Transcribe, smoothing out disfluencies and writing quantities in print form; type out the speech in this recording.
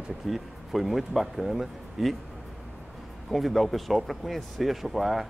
Aqui, foi muito bacana e convidar o pessoal para conhecer a Chocoart.